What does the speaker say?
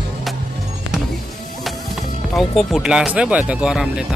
टाउको फुट्ला जस्तै भयो त गरमले त।